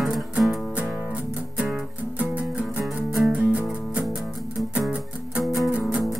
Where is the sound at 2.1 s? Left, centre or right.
Right.